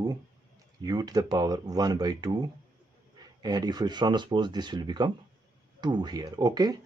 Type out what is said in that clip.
U to the power 1 by 2, and if we transpose, this will become 2 here. Okay.